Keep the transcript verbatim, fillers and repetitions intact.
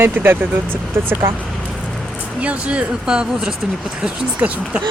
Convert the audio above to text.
Не підете до Ц- Т Ц К? Я уже по возрасту не подхожу, скажем так.